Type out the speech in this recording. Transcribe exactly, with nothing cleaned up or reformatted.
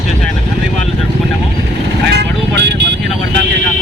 చేసి ఆయన ఘన నివాళులు జరుపుకున్నాము. ఆయన బడుగు బడుగు బలహీన వర్గాలకే కాకుండా.